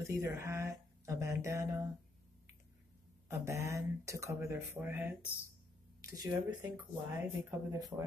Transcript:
With either a hat, a bandana, a band to cover their foreheads. Did you ever think why they cover their foreheads?